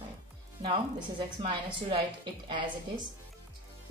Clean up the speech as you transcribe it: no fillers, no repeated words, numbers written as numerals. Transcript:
Now this is x minus 2, write it as it is.